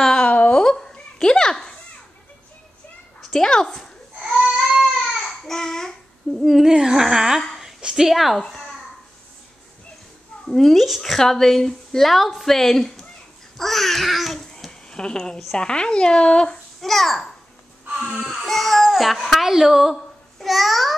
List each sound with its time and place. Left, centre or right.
0.2 s a sound: left
0.6 s a sound: centre
3.2 s speech: centre
4.4 s baby cry: centre
4.7 s babbling: centre
6.4 s speech: centre
6.7 s a sound: centre
7.5 s speech: centre
10.4 s speech: centre
14.7 s a sound: centre
15.5 s speech: centre
16.8 s speech: centre
18.4 s a child's voice: centre